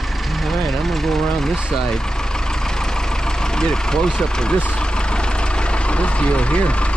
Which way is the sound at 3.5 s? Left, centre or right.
Centre.